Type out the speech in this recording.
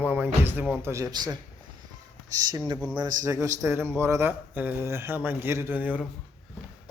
Tamamen gizli montaj hepsi. Şimdi bunları size gösterelim. Bu arada hemen geri dönüyorum.